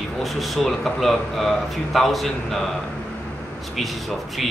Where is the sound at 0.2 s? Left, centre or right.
Centre.